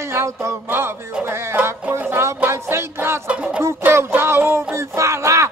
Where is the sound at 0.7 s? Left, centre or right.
Right.